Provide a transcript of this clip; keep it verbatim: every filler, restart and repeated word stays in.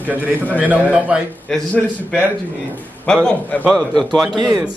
Porque a direita também não, não vai. E às vezes ele se perde e... Mas bom, é bom. Eu, eu tô aqui.